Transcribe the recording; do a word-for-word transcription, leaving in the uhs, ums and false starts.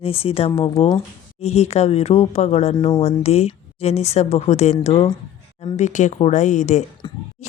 ಜನಿಸಿದ ಮಗು ದೈಹಿಕ ವಿರೂಪಗಳನ್ನು ಹೊಂದಿ ಜನಿಸಬಹುದೆಂದು ನಂಬಿಕೆ ಕೂಡ ಇದೆ. ಈ.